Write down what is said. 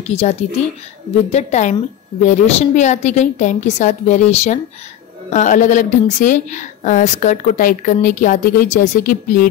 की जाती थी। With the time variation भी आती गई, टाइम के साथ वेरिएशन अलग अलग ढंग से स्कर्ट को टाइट करने की आती गई, जैसे कि।